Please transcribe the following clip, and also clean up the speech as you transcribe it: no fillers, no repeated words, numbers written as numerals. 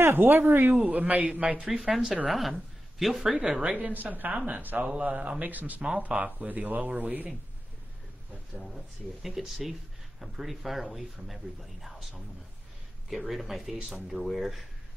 Whoever you, my three friends that are on, feel free to write in some comments. I'll make some small talk with you while we're waiting. But let's see. I think it's safe. I'm pretty far away from everybody now, so I'm gonna get rid of my face underwear.